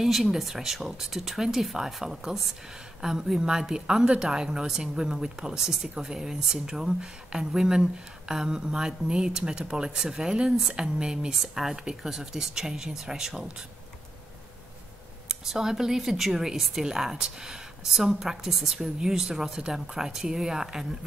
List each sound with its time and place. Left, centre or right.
0.0 s a woman's voice: centre
15.2 s a woman's voice: centre